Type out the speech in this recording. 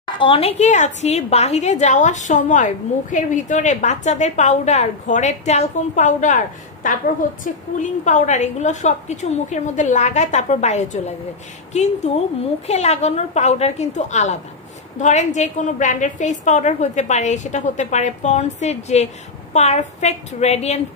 অনেকে আছি বাহিরে যাওয়ার সময় মুখের ভিতরে বাচ্চাদের পাউডার, ঘরের ট্যালকম পাউডার, তারপর হচ্ছে কুলিং পাউডার, এগুলো সবকিছু মুখের মধ্যে লাগায় তারপর বাইরে চলে যায়। কিন্তু মুখে লাগানোর পাউডার কিন্তু আলাদা। ধরেন যে কোনো ব্র্যান্ডের ফেস পাউডার হতে পারে, সেটা হতে পারে পন্ডসের যে পারফেক্ট রেডিয়েন্ট।